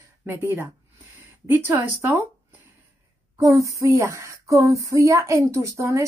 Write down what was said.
metida. Dicho esto, confía, confía en tus dones.